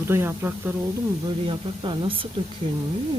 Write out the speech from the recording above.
Burada yapraklar oldu mu? Böyle yapraklar nasıl dökülmüş?